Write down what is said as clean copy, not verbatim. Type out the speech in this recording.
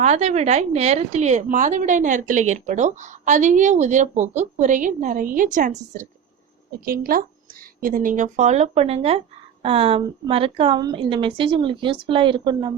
மாதவிடாய் நேரத்தில் ஏற்படும் அதிக உதிரப்போக்கு குறைய நிறைய சான்சஸ் இருக்குது. ஓகேங்களா? இதை நீங்கள் ஃபாலோ பண்ணுங்கள். மறக்காமல் இந்த மெசேஜ் உங்களுக்கு யூஸ்ஃபுல்லாக இருக்கும்னு.